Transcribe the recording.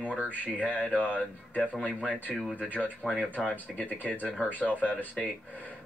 Order. She had definitely went to the judge plenty of times to get the kids and herself out of state.